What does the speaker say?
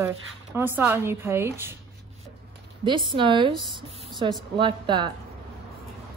So I'm gonna start a new page. This nose, so it's like that.